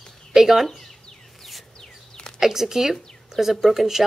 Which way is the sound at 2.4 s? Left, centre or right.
Centre.